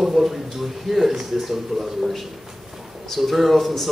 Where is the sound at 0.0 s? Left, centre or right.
Centre.